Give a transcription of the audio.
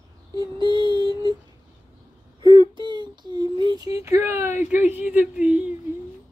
And then her pinky makes me cry because she's a baby.